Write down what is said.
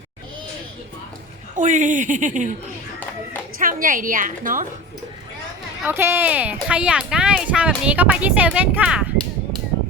อุ้ย ชามใหญ่ดีอะเนาะ โอเค ใครอยากได้ชามแบบนี้ก็ไปที่เซเว่นค่ะ